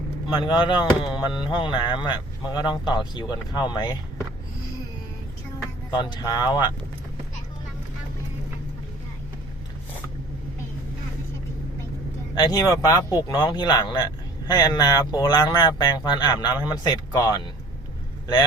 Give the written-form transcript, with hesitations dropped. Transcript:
มันก็ต้องมันห้องน้ำอ่ะ มันก็ต้องต่อคิวกันเข้าไหม ข้างล่าง ตอนเช้าอ่ะ แต่ข้างล่างตั้งไม่ได้แปรงฟันได้ แปรงได้ไม่ใช่ถึงแปรงแก้ว ไอ้ที่ป๊าป๊าปลุกน้องที่หลังน่ะ ให้อันนาโปล้างหน้าแปรงฟันอาบน้ำให้มันเสร็จก่อน แล้ว